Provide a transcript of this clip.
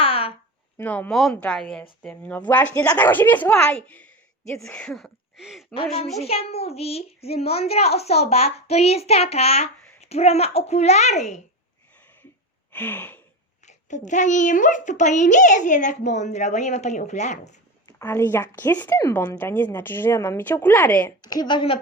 No mądra jestem. No właśnie, dlatego się mnie słuchaj! Dziecko. A Możesz mi się. Mamusia mówi, że mądra osoba to jest taka, która ma okulary. To pani nie może, to pani nie jest jednak mądra, bo nie ma pani okularów. Ale jak jestem mądra, nie znaczy, że ja mam mieć okulary. Chyba że ma.